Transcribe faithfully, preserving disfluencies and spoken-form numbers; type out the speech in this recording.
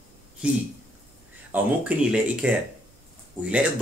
he، أو ممكن يلاقي can ويلاقي.